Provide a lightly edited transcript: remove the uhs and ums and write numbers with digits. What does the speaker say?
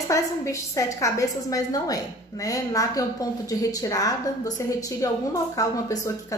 Parece um bicho de sete cabeças, mas não é, né? Lá tem um ponto de retirada, você retira em algum local uma pessoa que